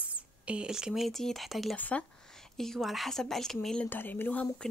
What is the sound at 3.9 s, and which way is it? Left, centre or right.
Speech, left.